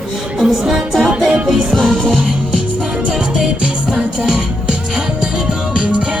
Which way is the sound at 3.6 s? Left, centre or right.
Right.